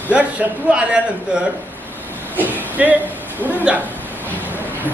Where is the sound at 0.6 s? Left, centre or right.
Centre.